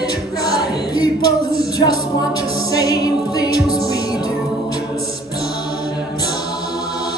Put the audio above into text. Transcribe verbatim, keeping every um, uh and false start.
People who just want the same things we do.